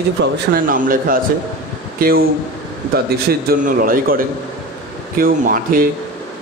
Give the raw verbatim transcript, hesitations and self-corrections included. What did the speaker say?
কিছু প্রফেশনের নাম লেখা আছে। কেউ তার দেশের জন্য লড়াই করেন, কেউ মাঠে।